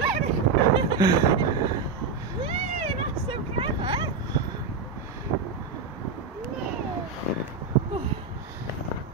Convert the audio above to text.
Yeah, that's so clever.